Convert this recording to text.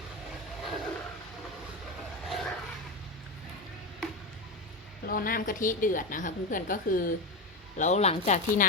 รอน้ำกะทิเดือดนะคะเพื่อนๆก็คือ แล้วหลังจากที่น้